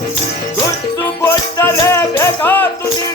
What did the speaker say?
ದುಡ್ಡು ಕೊಟ್ಟರೆ ಬೇಕಾದ್ದು.